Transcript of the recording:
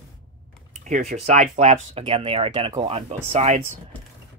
Here's your side flaps. Again, they are identical on both sides.